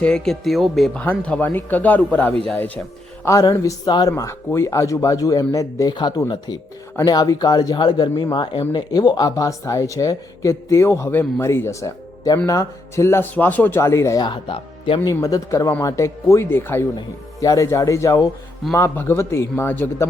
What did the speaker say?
છે કે તેઓ બેભાન થવાની કગાર ઉપર આવી જાય છે. આ રણ વિસ્તારમાં કોઈ આજુબાજુ એમને દેખાતું નથી અને આવી કાળઝાળ ગરમીમાં એમને એવો આભાસ થાય છે કે તેઓ હવે મરી જશે. તેમના છેલ્લા શ્વાસો ચાલી રહ્યા હતા. તેમની મદદ કરવા માટે કોઈ દેખાયું નહીં. ત્યારે જાડેજાઓ માં ભગવતી, માં જગદંબા.